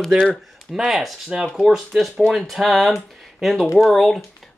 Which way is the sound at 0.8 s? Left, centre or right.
Centre.